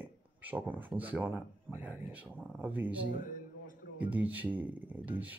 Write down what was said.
So come funziona, magari insomma avvisi e dici.